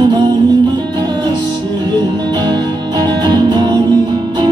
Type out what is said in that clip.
まに任せ。